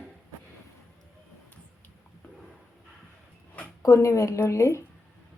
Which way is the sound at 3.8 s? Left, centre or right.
Left.